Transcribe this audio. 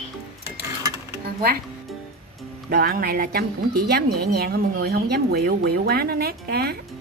Thơm quá. Đoạn này là Trâm cũng chỉ dám nhẹ nhàng thôi mọi người, không dám quỵu, quỵu quá nó nát cá.